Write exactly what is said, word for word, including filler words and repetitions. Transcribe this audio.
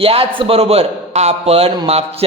याचबरोबर आपण मागच्या.